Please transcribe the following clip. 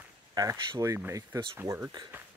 actually make this work.